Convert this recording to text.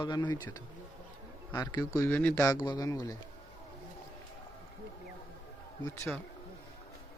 বাগান হয়েছে তো, আর কেউ কইবে নি দাগ বাগান বলে, বুঝছো?